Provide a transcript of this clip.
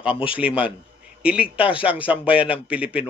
Kamusliman. Iligtas ang sambayanang Pilipino.